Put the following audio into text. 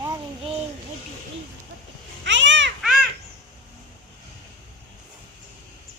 7, 8, 8, 8. Ayo! Ah!